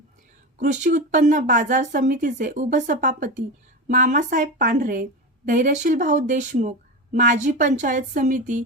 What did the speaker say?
कृषी उत्पन्न बाजार समितीचे उपसभापती मामासाहेब पांढरे, धैर्यशील भाऊ देशमुख, माजी पंचायत समिती.